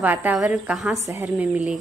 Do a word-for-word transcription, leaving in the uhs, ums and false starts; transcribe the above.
वातावरण कहाँ शहर में मिलेगा।